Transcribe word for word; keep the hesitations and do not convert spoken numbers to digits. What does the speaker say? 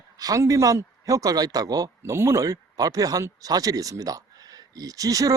항비만 효과가 있다고 논문을 발표한 사실이 있습니다. 이 지실은